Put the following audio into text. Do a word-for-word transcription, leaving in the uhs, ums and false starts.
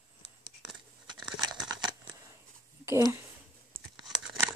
이게.